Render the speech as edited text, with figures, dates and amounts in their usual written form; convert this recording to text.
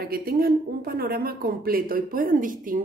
Para que tengan un panorama completo y puedan distinguir.